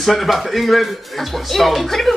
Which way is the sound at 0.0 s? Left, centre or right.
Centre.